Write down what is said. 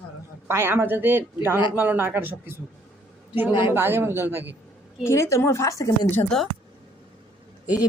ভাই, আমার যাতে ডাউনলোড মালো না কাটে সবকিছু তুই আগে মতো যেন থাকে। কি রে, তোর মোর ফার্স্ট থেকে মেন শান্ত এই যে।